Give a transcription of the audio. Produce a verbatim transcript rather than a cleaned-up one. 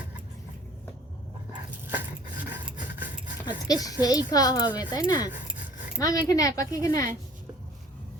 আজকে সেই খাওয়া হবে, তাই না? মাম এখানে আয়, পাখি এখানে আয়।